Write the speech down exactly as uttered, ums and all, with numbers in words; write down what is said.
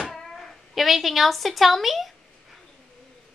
You have anything else to tell me?